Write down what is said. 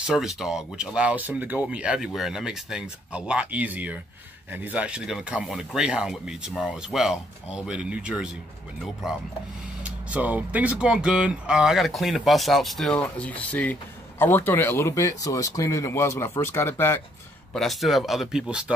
Service dog, which allows him to go with me everywhere, and that makes things a lot easier. And he's actually going to come on a Greyhound with me tomorrow as well, all the way to New Jersey with no problem. So things are going good. I got to clean the bus out still, as you can see. I worked on it a little bit, so it's cleaner than it was when I first got it back. But I still have other people's stuff.